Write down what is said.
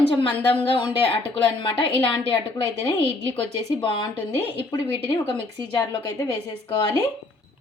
కొంచెం మందంగా ఉండే అటుకులు అనమాట. ఇలాంటి అటుకులు అయితేనే ఇడ్లీకి వచ్చేసి బాగుంటుంది. ఇప్పుడు వీటిని ఒక మిక్సీ జార్లోకి అయితే వేసేసుకోవాలి.